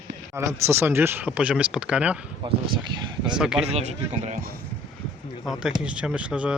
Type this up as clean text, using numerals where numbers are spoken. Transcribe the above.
Ale co sądzisz o poziomie spotkania? Bardzo wysoki. Wysoki. Bardzo dobrze piłką grają. No technicznie myślę, że